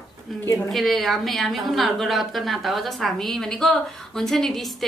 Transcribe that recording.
के अरे हामी उनीहरूको रगतको नाता हो। जस हामी भनेको हुन्छ नि।